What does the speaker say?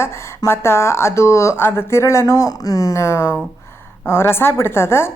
ಮತ್ತು ಅದು ತಿರುಳನ್ನು ರಸ ಬಿಡ್ತದೆ.